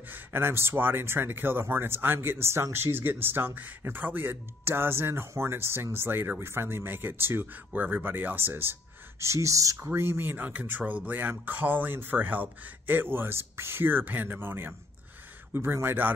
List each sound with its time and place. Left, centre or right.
0.1 s speech: right
9.2 s speech: right
9.8 s speech: right